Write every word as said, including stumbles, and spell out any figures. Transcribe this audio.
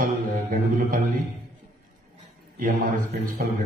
Ganugulapalli, E M R S principal.